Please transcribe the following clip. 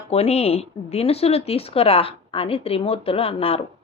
కొని దినుసులు తీసుకురా అని త్రిమూర్తులు అన్నారు.